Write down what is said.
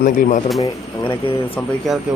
എന്നെങ്കിൽ മാത്രമേ അങ്ങനെയൊക്കെ സംഭവിക്കാറൊക്കെ.